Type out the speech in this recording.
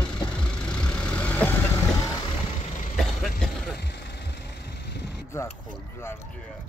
Zakon, zavđe.